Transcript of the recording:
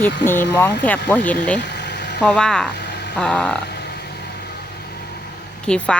ทิตย์นี่มองแทบบ่เห็นเลย เพราะว่า ขี้ฟ้า